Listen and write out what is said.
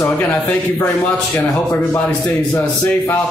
So again, I thank you very much, and I hope everybody stays safe out.